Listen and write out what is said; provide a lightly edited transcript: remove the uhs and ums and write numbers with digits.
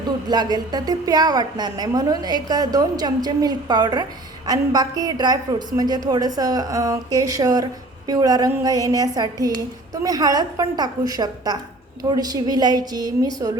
दूध लागेल, तर ते प्या वाटणार नाही, म्हणून 1-2 चमचे मिल्क पावडर आणि बाकी ड्रायफ्रूट्स म्हणजे थोडंसं केशर, पिवळा रंग येण्यासाठी तुम्ही हळद पण टाकू शकता, थोडीशी विलायची मी सोलून.